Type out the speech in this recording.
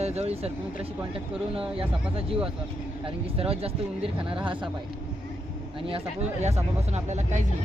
जवळील सर्पमित्राशी कॉन्टॅक्ट करून या सापाचा जीव वाचवा, कारण की सर्वात जास्त उंदीर खाणारा हा साप आहे आणि या सापापासून आपल्याला काहीच.